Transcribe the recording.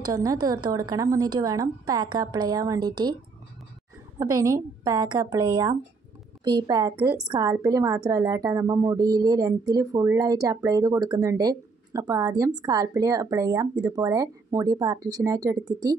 ഒന്ന് തീർത്ത് കൊടുക്കണം. എന്നിട്ട് വേണം പാക്ക് അപ്ലൈ ചെയ്യാൻ വേണ്ടിയിട്ട്. അപ്പോൾ ഇനി പാക്ക് അപ്ലൈ ചെയ്യാം. അപ്പോൾ ഈ പാക്ക് സ്കാൽപ്പിൽ മാത്രമല്ല കേട്ടോ, നമ്മൾ മുടിയിൽ ലെങ്ത്തിൽ ഫുള്ളായിട്ട് അപ്ലൈ ചെയ്ത് കൊടുക്കുന്നുണ്ട്. അപ്പോൾ ആദ്യം സ്കാൽപ്പിൽ അപ്ലൈ ചെയ്യാം. ഇതുപോലെ മുടി പാർട്ടീഷനായിട്ട് എടുത്തിട്ട്.